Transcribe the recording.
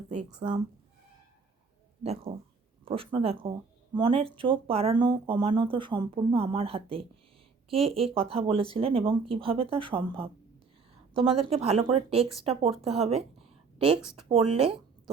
Exam. দেখো প্রশ্ন, দেখো, মনের চোখ বাড়ানো কমানো তো সম্পূর্ণ আমার হাতে, কে এ কথা বলেছিলেন এবং কিভাবে তা সম্ভব? তোমাদেরকে ভালো করে টেক্সটটা পড়তে হবে। টেক্সট পড়লে।